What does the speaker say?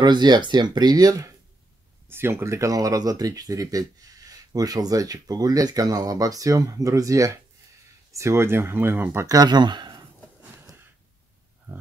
Друзья, всем привет! Съемка для канала раз, два, три, четыре, пять. Вышел зайчик погулять. Канал обо всем, друзья. Сегодня мы вам покажем.